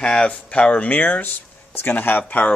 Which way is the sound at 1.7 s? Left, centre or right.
Left.